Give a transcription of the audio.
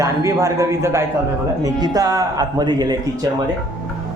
जान्हवी भार्गवीचं काय चालू आहे बघा. निकिता आतमध्ये गेले किचनमध्ये.